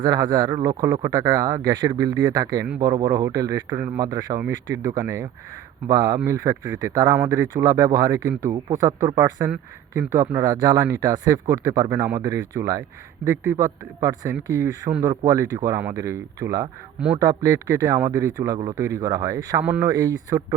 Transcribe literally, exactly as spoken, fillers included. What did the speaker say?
হাজার হাজার লক্ষ লক্ষ টাকা গ্যাসের বিল দিয়ে থাকেন বড় বড় হোটেল, রেস্টুরেন্ট, মাদ্রাসা ও মিষ্টির দোকানে বা মিল ফ্যাক্টরিতে, তারা আমাদের এই চুলা ব্যবহারে কিন্তু পঁচাত্তর পার্সেন্ট কিন্তু আপনারা জ্বালানিটা সেভ করতে পারবেন আমাদের এই চুলায়। দেখতেই পারছেন কি সুন্দর কোয়ালিটি করা আমাদের এই চুলা। মোটা প্লেট কেটে আমাদের এই চুলাগুলো তৈরি করা হয়। সামান্য এই ছোট্ট।